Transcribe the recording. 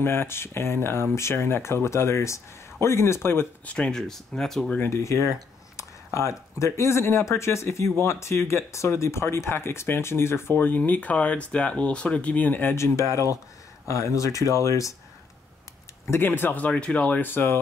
Match and sharing that code with others. Or you can just play with strangers, and that's what we're going to do here. There is an in-app purchase if you want to get sort of the Party Pack expansion. These are 4 unique cards that will sort of give you an edge in battle, and those are $2. The game itself is already $2, so